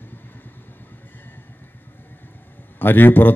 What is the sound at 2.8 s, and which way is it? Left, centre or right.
Speech, left.